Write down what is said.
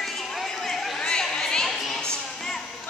All right, ready?